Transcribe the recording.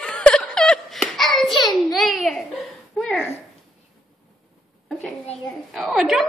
It's in there. Where? Okay. There. Oh, I dropped.